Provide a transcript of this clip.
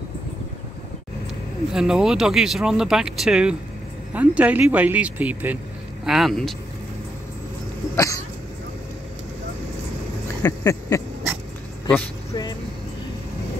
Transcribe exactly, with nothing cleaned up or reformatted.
And all the doggies are on the back too. And Daily Whaley's peeping. And... Ruff.